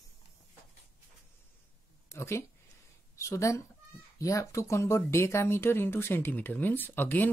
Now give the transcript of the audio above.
Okay, so then you have to convert decameter into centimeter, means again